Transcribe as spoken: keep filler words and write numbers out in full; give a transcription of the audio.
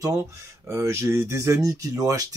Euh, j'ai des amis qui l'ont acheté.